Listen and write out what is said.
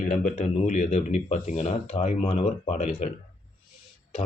இடம்பெற்ற நூல் எது அப்படின்னு பார்த்தீங்கன்னா தாயுமானவர் பாடல்கள்.